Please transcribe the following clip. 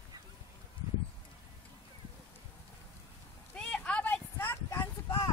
B, Arbeitstrab, ganze Bahn.